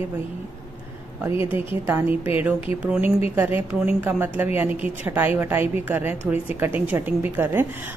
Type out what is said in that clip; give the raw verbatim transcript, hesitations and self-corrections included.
वही। और ये देखिए तानी पेड़ों की प्रूनिंग भी कर रहे हैं। प्रूनिंग का मतलब यानी कि छटाई वटाई भी कर रहे हैं, थोड़ी सी कटिंग छटिंग भी कर रहे हैं।